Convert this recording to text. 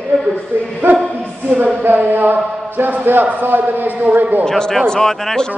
Average speed 57 k an hour, just outside the national record. Just outside the national